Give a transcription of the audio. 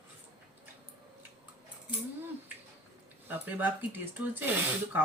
বাপরে বাপ, কি টেস্ট হচ্ছে শুধু।